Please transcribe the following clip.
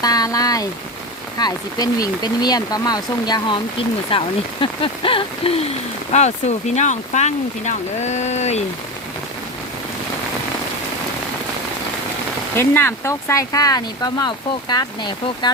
ตาลาย ขายสิเป็นวิ่งเป็นเวียนป้าเมาส่งยาหอมกินมื้อเช้านี่ เว้าสู่พี่น้องฟังพี่น้องเอ้ย เห็นน้ำตกไส้ค่านี่ป้าเมาโฟกัสแน่โฟกัส